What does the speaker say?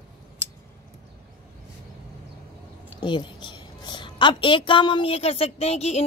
ये देखिए, अब एक काम हम ये कर सकते हैं कि।